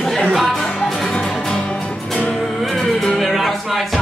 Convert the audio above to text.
It rocks. Ooh, it rocks my